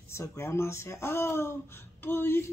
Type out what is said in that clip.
So Grandma said, oh, boo, you can